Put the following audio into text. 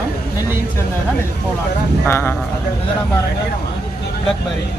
நெல்லியும் சேர்ந்ததுதான் இது போலாம். இதெல்லாம் பாருங்க, பிளாக்பெரி.